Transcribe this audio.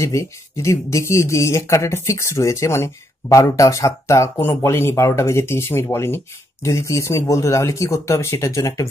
যদি দেখি যে এই এক কাঁটাটা ফিক্স রয়েছে, মানে 12টা 7টা কোনো বলেনি, 12টা বেজে 30 মিনিট বলেনি, যদি 30 মিনিট বলতো তাহলে কি করতে হবে সেটার জন্য একটা।